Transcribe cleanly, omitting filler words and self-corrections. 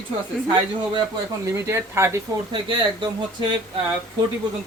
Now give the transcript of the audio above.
কিছু আছে, সাইজ হবে আপু এখন লিমিটেড 34 থেকে একদম হচ্ছে 40 পর্যন্ত।